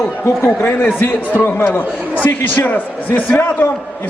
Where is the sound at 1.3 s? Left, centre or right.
Left.